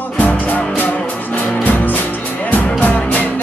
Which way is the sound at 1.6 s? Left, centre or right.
Left.